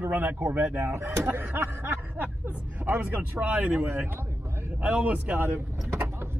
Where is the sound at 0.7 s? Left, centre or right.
Right.